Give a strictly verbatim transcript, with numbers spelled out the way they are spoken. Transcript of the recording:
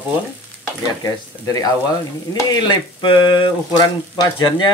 Pun lihat guys, dari awal ini ini lebar ukuran wajannya.